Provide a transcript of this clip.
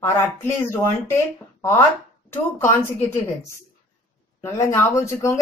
or at least one tail or two consecutive heads. நல்லா ஞாபகம் வச்சுக்கோங்க.